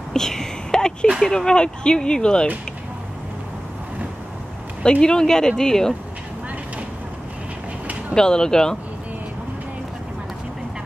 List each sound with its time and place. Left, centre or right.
0.1 s a sound: centre
1.2 s speech: centre
5.0 s speech: centre
8.1 s speech: centre